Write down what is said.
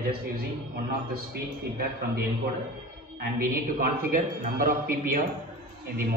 Just using one of the speed feedback from the encoder, and we need to configure number of PPR in the.